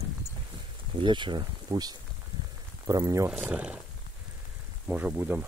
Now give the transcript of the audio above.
Вечером пусть промнется. Может, будем.